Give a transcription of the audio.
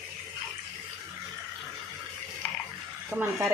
మన.